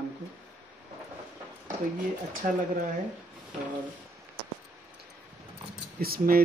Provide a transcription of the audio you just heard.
को। तो ये अच्छा लग रहा है। और इसमें।